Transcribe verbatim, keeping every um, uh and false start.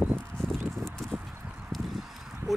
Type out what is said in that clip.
Und